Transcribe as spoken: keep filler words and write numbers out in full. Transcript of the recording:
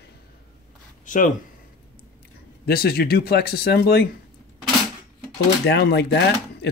So this is your duplex assembly. Pull it down like that.